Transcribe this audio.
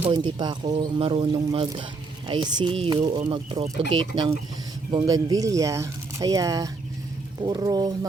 Hindi pa ako marunong mag ICU o mag-propagate ng bougainvillea. Kaya puro